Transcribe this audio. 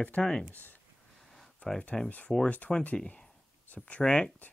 Times. 5 times 4 is 20. Subtract.